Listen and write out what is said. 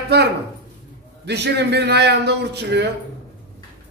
Var mı? Dişinin birinin ayağında ur çıkıyor.